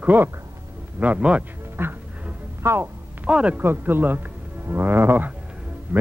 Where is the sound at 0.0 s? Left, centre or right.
Right.